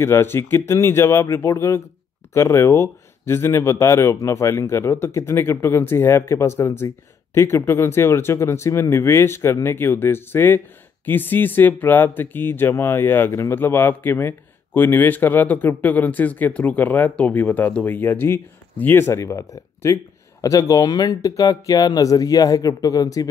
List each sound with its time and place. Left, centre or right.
0.0 s speech: left